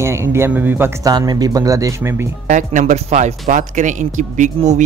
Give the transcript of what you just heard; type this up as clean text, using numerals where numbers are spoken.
हैं, इंडिया में भी, पाकिस्तान में भी, बांग्लादेश में भी। फैक्ट नंबर 5, बात करें इनकी बिग मूवी।